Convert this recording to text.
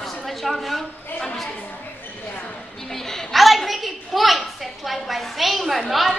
Just to let y'all know, I'm just kidding. Yeah. I like making points. It's like my thing, my motto.